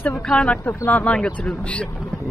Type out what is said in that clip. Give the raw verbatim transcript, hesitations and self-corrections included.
İşte bu Karnak Tapınağı'ndan götürülmüş.